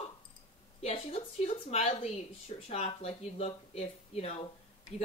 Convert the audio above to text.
Yeah, she looks mildly shocked, like you'd look if, you know, you